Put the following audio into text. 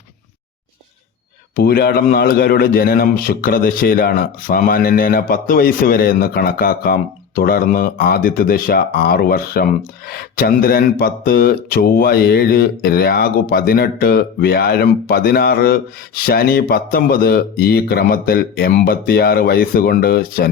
പൂരാടം നാളുകാരുടെ ജനനം ശുക്രദശയിലാണ്. സാമാന്യേന 10 വയസ്സ് വരെ എന്ന് കണക്കാക്കാം. തുടർന്ന് ആദ്യത്തെ ദശ 6 വർഷം. ചന്ദ്രൻ 10, ചൊവ്വ 7, രാഹു 18, വ്യാഴം 16, ശനി 19. ഈ ക്രമത്തിൽ 86 വയസ്സുകൊണ്ട് ശനി.